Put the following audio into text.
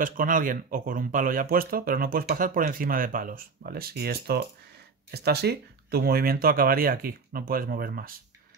Con alguien o con un palo ya puesto, pero no puedes pasar por encima de palos, ¿vale? Si esto está así, tu movimiento acabaría aquí, no puedes mover más.